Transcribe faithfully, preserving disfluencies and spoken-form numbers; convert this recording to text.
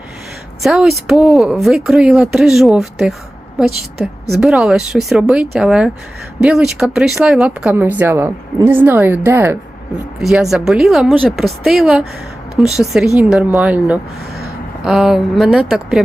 Ця ось по викроїла три жовтих. Бачите, збиралась щось робити, але білочка прийшла і лапками взяла. Не знаю, де я заболіла, може, простила, тому що Сергій нормально. А мене так прям.